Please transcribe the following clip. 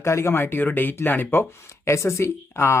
താൽക്കാലികമായിട്ട് ഈ ഒരു ഡേറ്റിലാണിപ്പോൾ SSC.